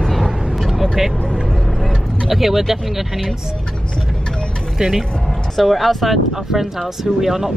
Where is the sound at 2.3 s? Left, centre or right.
Centre.